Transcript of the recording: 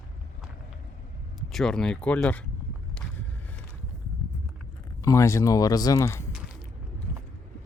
Чорний колір. Майже нова резина.